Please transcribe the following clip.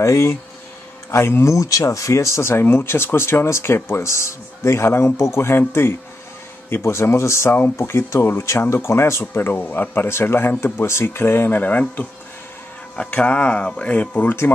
Ahí hay muchas fiestas, hay muchas cuestiones que pues jalan un poco gente y pues hemos estado un poquito luchando con eso, pero al parecer la gente pues sí cree en el evento. Acá por última